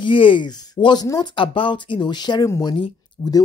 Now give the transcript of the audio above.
Years was not about, sharing money with the